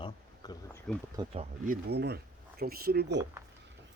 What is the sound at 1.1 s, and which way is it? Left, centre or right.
Speech, right.